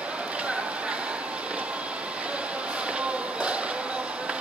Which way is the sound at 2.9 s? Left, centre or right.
Right.